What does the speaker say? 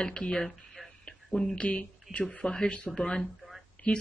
किया, उनकी जो फ़ाहिश ज़ुबान ही।